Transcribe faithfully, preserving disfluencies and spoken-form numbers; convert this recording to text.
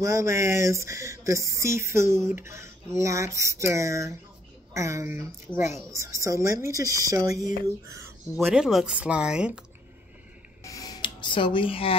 Well as the seafood lobster um, rolls. So let me just show you what it looks like. So we have